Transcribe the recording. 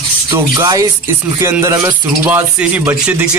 तो गाइस इसके अंदर हमें शुरुआत से ही बच्चे दिखे।